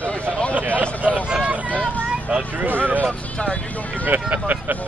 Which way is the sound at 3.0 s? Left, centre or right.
Left.